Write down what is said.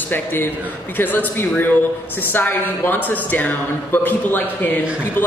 Perspective, because let's be real, society wants us down, but people like him, people